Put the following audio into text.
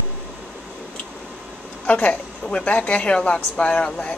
Okay, we're back at Hairlocs by Arlette.